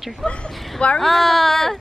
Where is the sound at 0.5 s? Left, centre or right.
Centre.